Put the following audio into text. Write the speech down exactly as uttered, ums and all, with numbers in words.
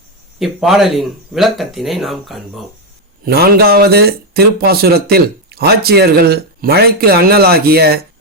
இப்பாடலின் விளக்கத்தினை நாம் காண்போம். நான்காவது திருப்பாசுரத்தில் ஆட்சியர்கள் மழைக்கு அண்ணலாகிய.